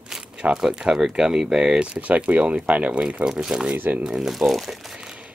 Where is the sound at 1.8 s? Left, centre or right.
Right.